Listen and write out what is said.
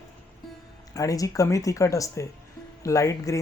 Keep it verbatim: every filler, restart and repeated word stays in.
आणि जी कमी तिखट असते, लाईट ग्रीन.